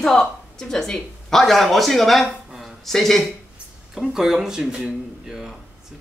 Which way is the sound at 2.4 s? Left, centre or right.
Centre.